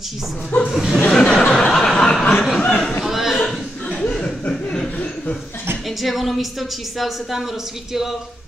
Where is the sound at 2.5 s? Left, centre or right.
Left.